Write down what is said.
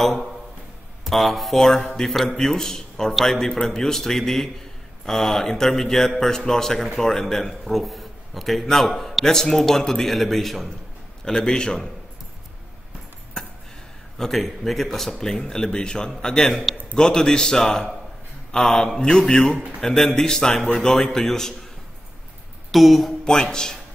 Four different views or five different views, 3D, intermediate, first floor, second floor, and then roof. Okay, now let's move on to the elevation. Elevation. Okay, make it as a plane elevation. Again, go to this new view, and then this time we're going to use 2 points.